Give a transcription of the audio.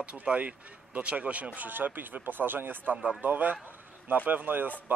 Tutaj do czego się przyczepić, wyposażenie standardowe. Na pewno jest.